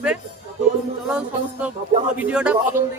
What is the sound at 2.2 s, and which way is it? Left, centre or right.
Speech, centre.